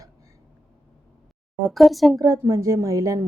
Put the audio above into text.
मकर संक्रांत म्हणजे महिलां.